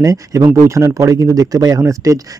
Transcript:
এবং পৌঁছানোর পরে কিন্তু দেখতে পাই এখনও স্টেজ।